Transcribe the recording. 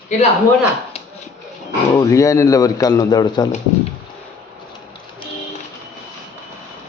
કેટલા હોના? ઓ લીયા ને એટલે વળી કાલનો દાડો ચાલે.